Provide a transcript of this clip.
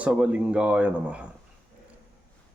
ಬಸವಲಿಂಗಾಯ ನಮಃ.